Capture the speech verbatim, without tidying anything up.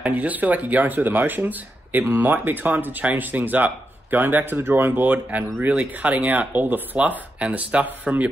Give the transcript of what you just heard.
And you just feel like you're going through the motions, it might be time to change things up. Going back to the drawing board and really cutting out all the fluff and the stuff from your